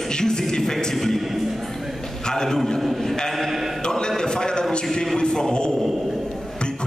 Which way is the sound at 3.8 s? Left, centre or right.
Centre.